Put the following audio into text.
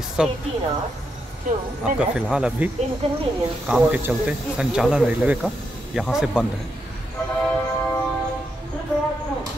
सब आपका फ़िलहाल अभी काम के चलते संचालन रेलवे का यहाँ से बंद है।